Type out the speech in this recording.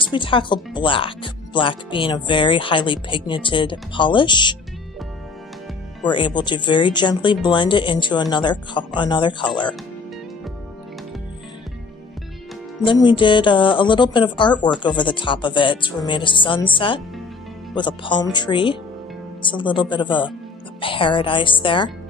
We tackled black, black being a very highly pigmented polish. We're able to very gently blend it into another color. Then we did a little bit of artwork over the top of it. We made a sunset with a palm tree. It's a little bit of a paradise there.